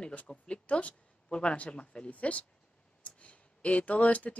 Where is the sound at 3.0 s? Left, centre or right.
Left.